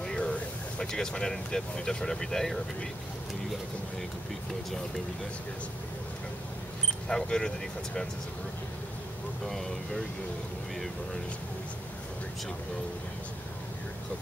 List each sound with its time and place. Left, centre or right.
0.0 s speech: centre
7.1 s speech: centre
9.5 s speech: centre